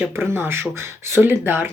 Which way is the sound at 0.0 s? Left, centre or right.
Right.